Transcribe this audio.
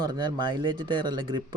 പറഞ്ഞാൽ mileage tyre അല്ല, grip.